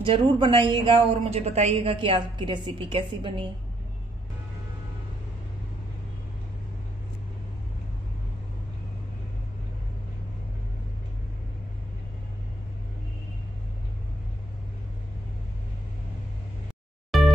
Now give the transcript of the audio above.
ज़रूर बनाइएगा और मुझे बताइएगा कि आपकी रेसिपी कैसी बनी।